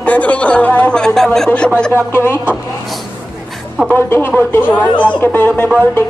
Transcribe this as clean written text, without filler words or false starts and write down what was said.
चल रहा है मलदा वर्सेस सुभाषग्राम के बीच। बोलते ही बोलते सुभाषग्राम के पैरों में बॉल।